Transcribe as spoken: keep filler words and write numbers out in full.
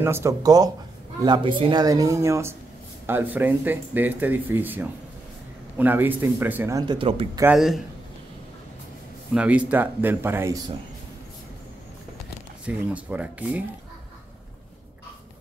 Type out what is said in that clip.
Nos tocó la piscina de niños al frente de este edificio. Una vista impresionante, tropical, una vista del paraíso. Seguimos por aquí.